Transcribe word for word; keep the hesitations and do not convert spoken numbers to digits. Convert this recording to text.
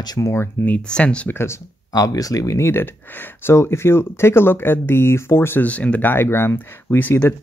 More neat sense, because obviously we need it. So if you take a look at the forces in the diagram, we see that